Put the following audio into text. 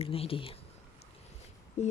ยังไงดี